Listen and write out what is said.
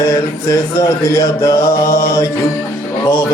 Серце заглядаю.